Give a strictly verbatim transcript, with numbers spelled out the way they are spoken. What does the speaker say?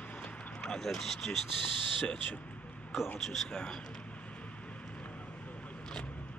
Oh, that is just such a gorgeous car.